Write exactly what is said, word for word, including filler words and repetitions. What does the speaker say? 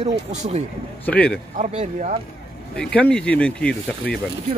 وصغير. صغيرة. أربعين ريال. كم يجي من كيلو تقريبا؟ يجي.